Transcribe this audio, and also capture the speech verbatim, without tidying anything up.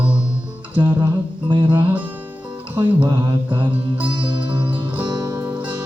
อนจะรักไม่รัก ค่อยว่ากัน